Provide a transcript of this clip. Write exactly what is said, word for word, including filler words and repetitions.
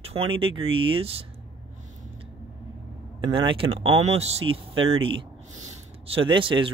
twenty degrees, and then I can almost see thirty. So this is